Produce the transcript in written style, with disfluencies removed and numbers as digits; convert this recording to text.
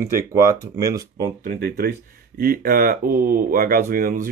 34, menos 0,33, e a gasolina nos